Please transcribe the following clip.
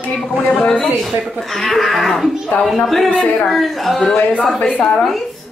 Clip, ¿cómo le llaman? Sí, paperclip. Ajá. Está una pulsera gruesa, pesada.